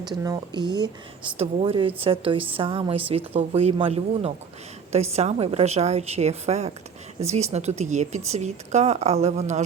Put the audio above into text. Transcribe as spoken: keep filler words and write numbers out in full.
І створюється той самий світловий малюнок, той самий вражаючий ефект. Звісно, тут є підсвітка, але вона